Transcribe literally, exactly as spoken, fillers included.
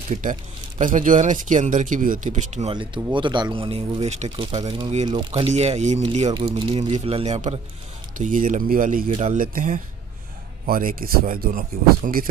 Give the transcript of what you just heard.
Fit है। पर इसमें जो है ना इसकी अंदर की भी होती है पिस्टन वाली, तो वो तो डालूंगा नहीं, वो वेस्ट है, कोई फ़ायदा नहीं, क्योंकि ये लोकल ही है, यही मिली और कोई मिली नहीं मुझे फ़िलहाल यहाँ पर। तो ये जो लंबी वाली ये डाल लेते हैं और एक इस वाले, दोनों की बस, क्योंकि।